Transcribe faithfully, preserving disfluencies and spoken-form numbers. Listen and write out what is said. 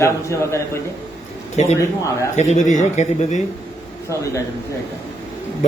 આવું સેવા કરે કોઈ દે. ખેતી છોકરી નો આવે. ખેતી બધી છે, ખેતી બધી. છ વીઘા જમીન છે અત્યારે.